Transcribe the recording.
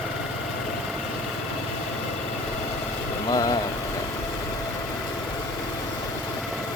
สวยมาก